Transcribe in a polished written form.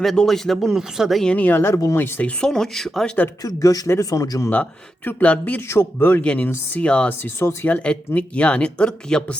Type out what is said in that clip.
Ve dolayısıyla bu nüfusa da yeni yerler bulma isteği. Sonuç arkadaşlar, Türk göçleri sonucunda Türkler birçok bölgenin siyasi, sosyal, etnik yani ırk yapısı